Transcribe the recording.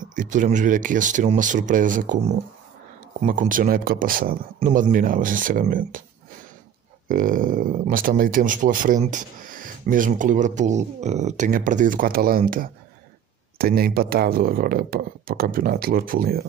E poderemos vir aqui assistir a uma surpresa como aconteceu na época passada. Não me admirava, sinceramente. Mas também temos pela frente, mesmo que o Liverpool tenha perdido com a Atalanta, tenha empatado agora para o campeonato, Liverpool.